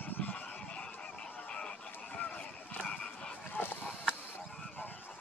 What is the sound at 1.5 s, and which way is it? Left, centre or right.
Music, left.